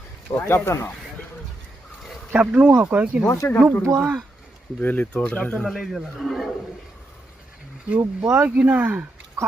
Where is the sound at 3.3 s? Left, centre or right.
Left.